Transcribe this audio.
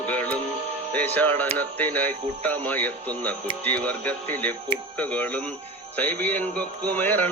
ദേശാടനത്തിനായി കൂട്ടമായി എത്തുന്ന കുറ്റിവർഗത്തിലെ കൊക്കുകളും സൈബീരിയൻ കൊക്കുമേറ.